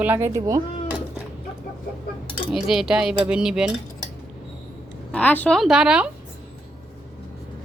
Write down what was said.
লাগাই দিব। এই যে এটা এইভাবে নিবেন। আসো, দাঁড়াও।